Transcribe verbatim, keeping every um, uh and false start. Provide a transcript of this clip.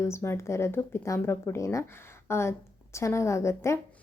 Use ಮಾಡ್ತಾ ಇರೋದು ಪೀತಾಂಬರ ಪುಡಿನ, ಚೆನ್ನಾಗಾಗತ್ತೆ.